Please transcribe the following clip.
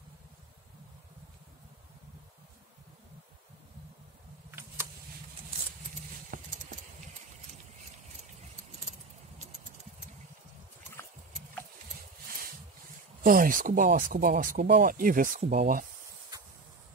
Oj, skubała, skubała, skubała i wyskubała.